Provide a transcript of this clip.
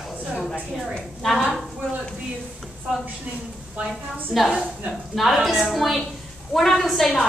So Terry, Uh-huh. will it be a functioning lighthouse No. again? No. Not at this ever. point. We're not gonna say not.